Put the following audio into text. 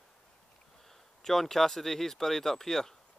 John Cassidy, he's buried up here.